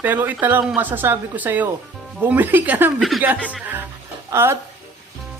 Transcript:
Pero ito lang masasabi ko sa'yo, bumili ka ng bigas at